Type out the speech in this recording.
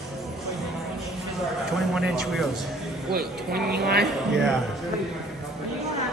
21-inch wheels. Wait, 21? Yeah.